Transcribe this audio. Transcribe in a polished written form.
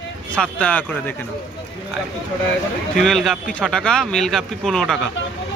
7 টাকা করে, দেখে নাও। ফিমেল গাপ্পি 6 টাকা, মেল গাপ্পি 15 টাকা।